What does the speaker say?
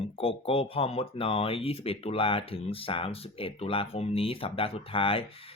โกโก้พ่อมดน้อย 21 ตุลาถึง 31 ตุลาคมนี้สัปดาห์สุดท้าย